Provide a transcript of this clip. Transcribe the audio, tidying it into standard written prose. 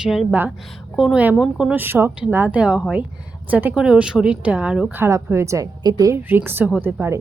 বা কোনো এমন কোনো শক না দেওয়া হয় যাতে করে ওর শরীরটা আরও খারাপ হয়ে যায়, এতে রিস্কও হতে পারে।